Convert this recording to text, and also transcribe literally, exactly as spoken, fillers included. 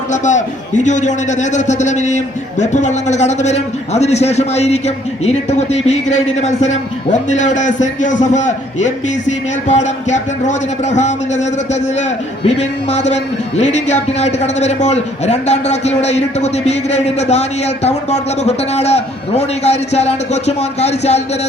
Club Biju ജോണിന്റെ നേതൃത്വത്തിലും ഇനിയും വെപ്പ് വള്ളങ്ങൾ കടന്നു വരും. അതിനുശേഷമായിരിക്കും ഇരുട്ടുകുത്തി ബി ഗ്രേഡിന്റെ മത്സരം. ഒന്നിലൂടെ saint Joseph M B C Melpadam, captain Rojan എബ്രഹാമിന്റെ നേതൃത്വത്തിൽ ബിപിൻ മാധവൻ ലീഡിംഗ് ക്യാപ്റ്റനായിട്ട് കടന്നു വരുമ്പോൾ, രണ്ടാം ട്രാക്കിലൂടെ ഇരുട്ടുകുത്തി B ഗ്രേഡിന്റെ Daniel, town boat club Kuttanad, Roni കാരിച്ചാലാണ് കൊച്ചുമോൻ കാരിച്ചാലിന്റെ.